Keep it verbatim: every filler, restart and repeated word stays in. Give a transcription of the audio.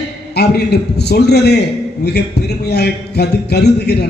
அப்படின்னு சொல்றதே மிக பெருமையாக கது கருதுகிற.